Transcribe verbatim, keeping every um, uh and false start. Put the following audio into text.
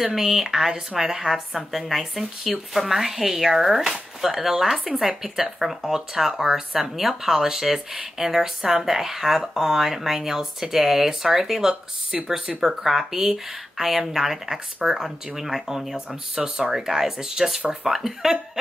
To me, I just wanted to have something nice and cute for my hair. But the last things I picked up from Ulta are some nail polishes, and there are some that I have on my nails today. Sorry if they look super, super crappy. I am not an expert on doing my own nails. I'm so sorry, guys. It's just for fun.